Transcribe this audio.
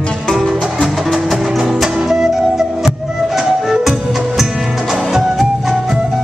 (no speech)